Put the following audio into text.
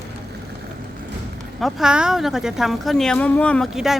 มะพร้าวนะคะจะทำข้าวเหนียวมะม่วงเมื่อกี้ได้